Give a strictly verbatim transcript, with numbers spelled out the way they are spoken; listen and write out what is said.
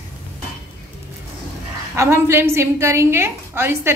अब हम flame SIM करेंगे और इस तरह।